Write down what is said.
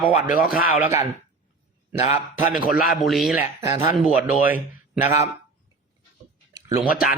ประวัติโดยคร่าวๆแล้วกัน นะครับท่านเป็นคนราชบุรีนี่แหละท่านบวชโดยนะครับ หลวงพ่อจันทร์